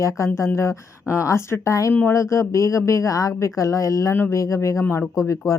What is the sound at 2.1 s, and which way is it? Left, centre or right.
Speech, left.